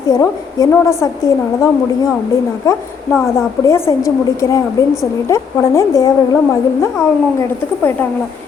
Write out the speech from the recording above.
அகஸ்தியரும் என்னோட சக்தியினால தான் முடியும் அப்படின்னாக்கா நான் அதை அப்படியே செஞ்சு முடிக்கிறேன் அப்படின்னு சொல்லிட்டு உடனே தேவர்களும் மகிழ்ந்து அவங்கவுங்க இடத்துக்கு போயிட்டாங்களாம்.